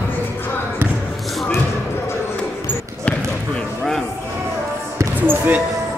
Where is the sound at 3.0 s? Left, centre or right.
Centre.